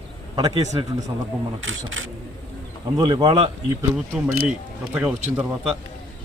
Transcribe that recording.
పడకేసినటువంటి సందర్భం మనం చూసాం. అందువల్ల ఇవాళ ఈ ప్రభుత్వం మళ్ళీ కొత్తగా వచ్చిన తర్వాత